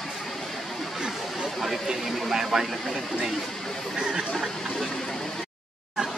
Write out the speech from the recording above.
ហើយគេមានម៉ែវាយលឹកនេះ។